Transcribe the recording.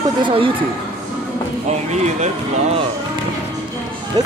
Put this on YouTube. On me, let's vlog.